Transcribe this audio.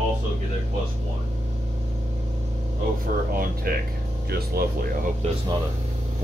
Also get a +1. Ophir on tech. Just lovely. I hope that's not a